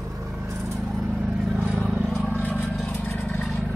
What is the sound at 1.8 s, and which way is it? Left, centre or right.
Vehicle, right.